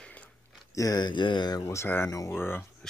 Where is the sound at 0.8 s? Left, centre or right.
Left.